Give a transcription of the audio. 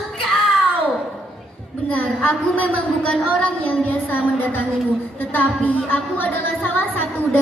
Kau! Benar, aku memang bukan orang yang biasa mendatangimu, tetapi aku adalah salah satu.